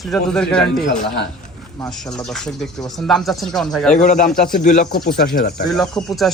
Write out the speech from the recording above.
Litre দুধের guarantee. ইনশাআল্লাহ, হ্যাঁ। মাশাআল্লাহ, দর্শক দেখতে পাচ্ছেন। দাম চাচ্ছেন কেমন ভাই? এগুলোর দাম চাচ্ছে 2,85,000 টাকা। 2,85।